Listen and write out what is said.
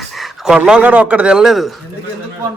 కొన్నాం కానీ ఒక్కటి తినలేదు. ఎందుకు?